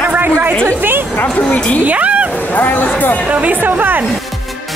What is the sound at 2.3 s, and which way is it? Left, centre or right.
Speech, left.